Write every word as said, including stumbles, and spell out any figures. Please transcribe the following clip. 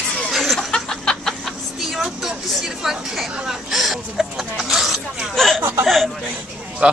Stig, hvor du dum, du siger det foran kamera. Så.